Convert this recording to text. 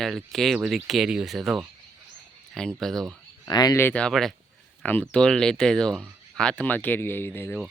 કેવી બધી કેરીઓ છે તો આઈન પર તો આઈન લઈ તો આપણે આમ તોલ લઈ તો જો હાથમાં કેરી આવી જાય. જો.